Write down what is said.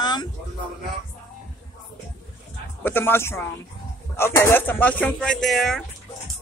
With the mushroom. Okay, that's the mushrooms right there.